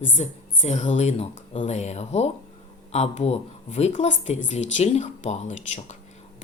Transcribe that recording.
з цеглинок Лего або викласти з лічильних паличок.